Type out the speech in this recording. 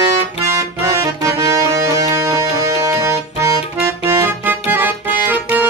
(no speech)